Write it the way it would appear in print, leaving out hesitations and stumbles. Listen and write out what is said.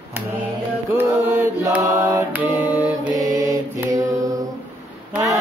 May the good Lord be with you.